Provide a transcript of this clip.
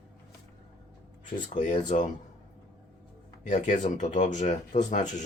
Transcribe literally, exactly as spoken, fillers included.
Wszystko jedzą. Jak jedzą, to dobrze. To znaczy, że